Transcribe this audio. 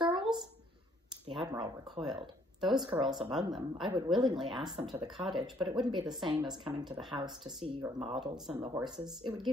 Girls? The Admiral recoiled. Those girls among them. I would willingly ask them to the cottage, but it wouldn't be the same as coming to the house to see your models and the horses. It would give